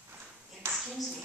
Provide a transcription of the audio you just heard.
Excuse me.